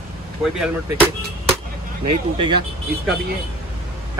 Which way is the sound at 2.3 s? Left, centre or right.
Centre.